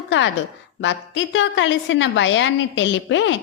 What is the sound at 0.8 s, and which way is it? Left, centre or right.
A woman's voice, left.